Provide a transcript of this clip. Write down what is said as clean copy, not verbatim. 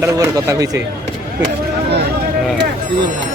উপর কথা কইছে। হ্যাঁ।